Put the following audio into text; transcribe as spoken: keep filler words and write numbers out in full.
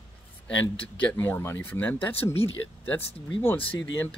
and get more money from them. That's immediate. That's we won't see the impact.